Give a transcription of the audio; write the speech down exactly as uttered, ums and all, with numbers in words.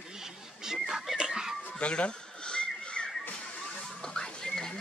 दगडान.